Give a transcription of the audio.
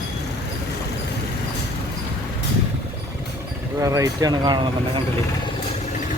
വെറൈറ്റിയാണ് കാണണം തന്നെ കണ്ടില്ലേ.